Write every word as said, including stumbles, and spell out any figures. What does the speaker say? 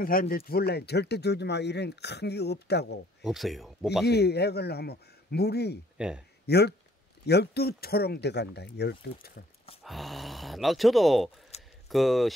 사람들 줄라 절대 주지 마. 이런 큰 게 없다고. 없어요. 못 봤어요. 이게 액을 하면 물이 예. 열, 열두 초롱 들어간다. 열두 초롱. 아, 나 저도 그.